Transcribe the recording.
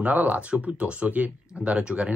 Alla Lazio piuttosto che andare a giocare.